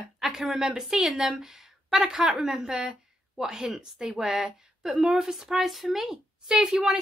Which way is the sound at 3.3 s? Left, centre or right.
Right.